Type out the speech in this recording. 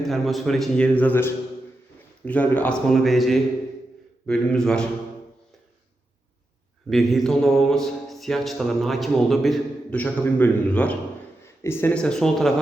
Termosifon için yeriniz hazır. Güzel bir asmalı WC bölümümüz var. Bir Hilton lavabomuz, siyah çıtaların hakim olduğu bir duşakabin bölümümüz var. İstenirse sol tarafa.